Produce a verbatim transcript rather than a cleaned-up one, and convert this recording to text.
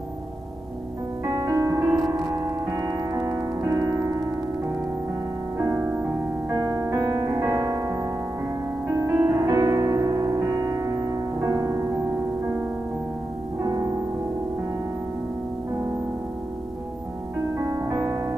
(no speech)